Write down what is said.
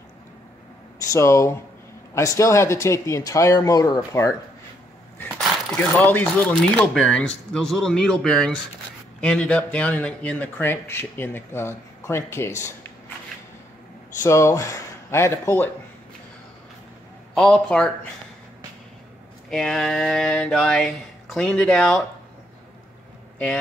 So I still had to take the entire motor apart because all these little needle bearings, those little needle bearings ended up down in the crankcase. So I had to pull it all apart, and I cleaned it out.